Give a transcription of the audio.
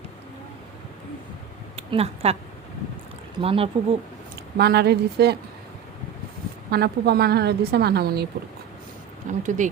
না থাক, মানার ফুপু মানারে দিছে, মানার ফুপা মানারে দিছে, মানামণি পড়ুক। আমি একটু দেখি।